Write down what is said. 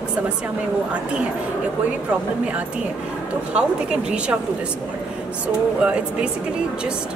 समस्या में वो आती हैं या कोई भी प्रॉब्लम में आती हैं, तो how they can reach out to this ward. So it's basically just.